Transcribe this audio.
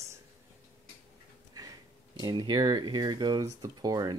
And here goes the porn.